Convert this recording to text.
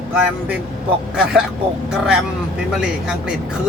แกรมพรีเมียร์ลีกอังกฤษคื